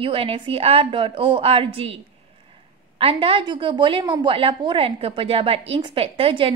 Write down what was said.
unhcr.org. Anda juga boleh membuat laporan ke Pejabat Inspektor Jeneral.